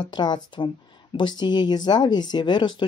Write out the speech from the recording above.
Марнотратством, бо з тієї зав'язі виростуть.